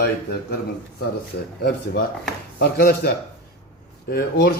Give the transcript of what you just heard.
Light'ı, kırmızı, sarısı hepsi var. Arkadaşlar.